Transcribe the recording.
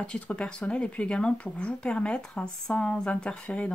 À titre personnel et puis également pour vous permettre, sans interférer dans